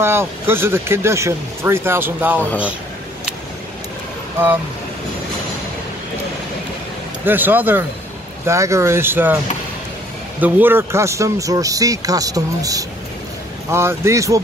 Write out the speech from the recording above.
Well, because of the condition, $3,000. This other dagger is the Water Customs or Sea Customs. These will